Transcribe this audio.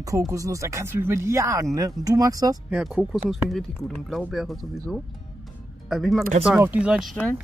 Kokosnuss, da kannst du mich mit jagen, ne? Und du magst das? Ja, Kokosnuss finde ich richtig gut und Blaubeere sowieso. Also bin ich mal gespannt. Kannst du mal auf die Seite stellen?